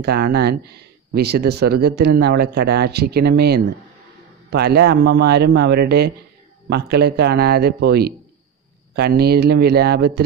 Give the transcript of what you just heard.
കാണാൻ വിശുദ്ധ സ്വർഗത്തിൽ നിന്ന് അവളെ കടാക്ഷിക്കണമേ എന്ന്. പല അമ്മമാരും അവരുടെ മക്കളെ കാണാതെ പോയി കണ്ണീരിലും വിലാപത്തിലും.